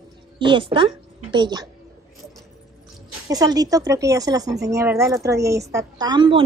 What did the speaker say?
Y está bella. Qué saldito, creo que ya se las enseñé, ¿verdad? El otro día y está tan bonito.